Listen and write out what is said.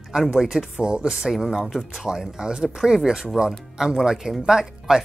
and waited for the same amount of time as the previous run. And when I came back, I